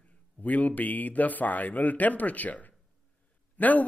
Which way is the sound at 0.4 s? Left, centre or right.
Left.